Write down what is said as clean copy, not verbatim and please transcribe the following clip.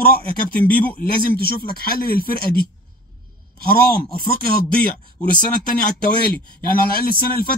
يا كابتن بيبو لازم تشوف لك حل للفرقة دي، حرام افريقيا هتضيع وللسنه الثانية على التوالي. يعني على الأقل السنة اللي فاتت.